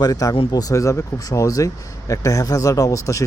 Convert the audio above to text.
বাড়িতে আগুন পৌঁছে যাবে খুব সহজেই, একটা হেফাজত অবস্থা।